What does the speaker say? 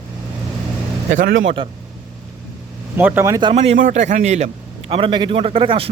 এখানে হলো মোটরটা মানে তার মানে এই মোটরটা এখানে নিয়ে এলাম আমরা, ম্যাগনেটিক কন্ট্রাক্টরের কানেকশন।